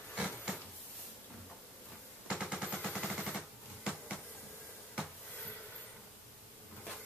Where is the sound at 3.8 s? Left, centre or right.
Centre.